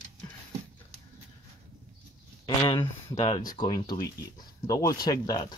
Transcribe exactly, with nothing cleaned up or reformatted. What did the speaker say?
And that is going to be it. Double check that.